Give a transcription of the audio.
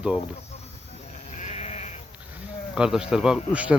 Doğurdu. Kardeşler bak 3 tane.